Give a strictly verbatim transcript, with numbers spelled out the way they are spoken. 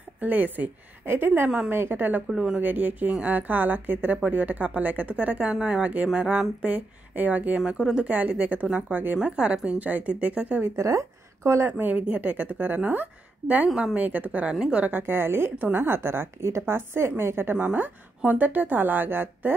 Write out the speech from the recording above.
ලේසි. ඉතින් දැන් මම මේකට ලොකු ලූණු ගෙඩියකින් කාලක් විතර පොඩිවට කපලා එකතු කරගන්නවා. ඒ වගේම රම්පේ, ඒ වගේම කුරුඳු කෑලි දෙක තුනක් වගේම කරපිංචා ඉති දෙකක විතර කොළ මේ විදිහට එකතු කරනවා. දැන් මම මේ එකතු කරන්නේ ගොරක කෑලි තුන හතරක්. ඊට පස්සේ මේකට මම හොඳට තලාගත්ත